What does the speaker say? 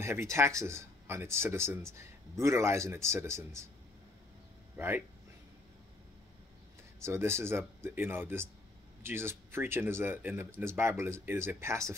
Heavy taxes on its citizens, brutalizing its citizens, right? So this is a, you know, this Jesus preaching is in his Bible is a